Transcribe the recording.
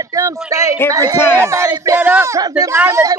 Them stay mad, Every time. Everybody shut up. Cause if they